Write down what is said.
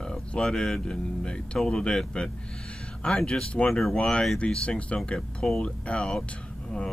flooded and they totaled it. But I just wonder why these things don't get pulled out.